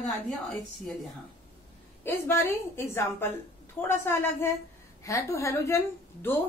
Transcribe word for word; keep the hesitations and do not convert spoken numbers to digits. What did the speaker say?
लगा दिया और एक सी एल यहाँ। इस बारी एग्जाम्पल थोड़ा सा अलग है, है तो हेलोजन दो।